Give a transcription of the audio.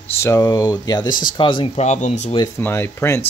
So yeah, this is causing problems with my prints.